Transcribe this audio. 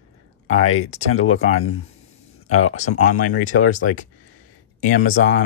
I tend to look on some online retailers like Amazon.